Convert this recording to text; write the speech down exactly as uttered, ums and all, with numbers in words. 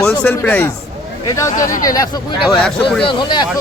Wholesale price. এটা হচ্ছে retail একশো কুড়ি টাকা। ও, একশো কুড়ি। Wholesale হলে একশো।